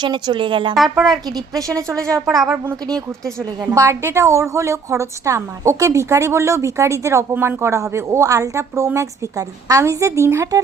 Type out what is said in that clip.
চলে গেলাম। তারপর আর কি, ডিপ্রেশনে চলে যাওয়ার পর আবার বুনুকে নিয়ে ঘুরতে চলে গেলাম। বার্থডেটা ওর হলেও খরচটা আমার। ওকে ভিখারি বললেও ভিখারিদের অপমান করা হবে, ও ultra pro max ভিখারি। আমি যে দিনহাটার।